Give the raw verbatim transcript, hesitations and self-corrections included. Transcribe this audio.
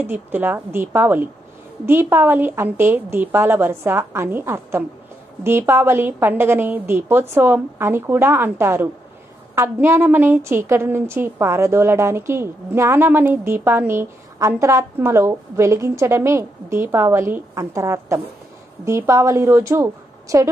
దీప్తుల దీపావళి. దీపావళి అంటే దీపాల వరుస అని అర్థం. దీపావళి పండగనే దీపోత్సవం అని కూడా అంటారు. అజ్ఞానమనే చీకటి నుంచి పారదోలడానికి జ్ఞానమనే దీపాన్ని అంతరాత్మలో వెలిగించడమే దీపావళి అంతరార్థం. దీపావళి రోజు చెడు.